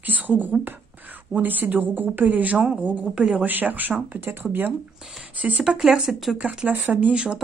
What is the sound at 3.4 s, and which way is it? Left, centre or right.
Speech, right.